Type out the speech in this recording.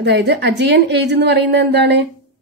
അതായത് അജയൻ ഏജ് എന്ന് പറയുന്നത് എന്താണ്?